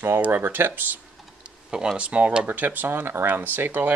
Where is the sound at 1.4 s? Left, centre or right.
Centre.